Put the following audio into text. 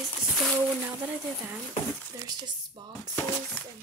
So now that I did that, there's just boxes and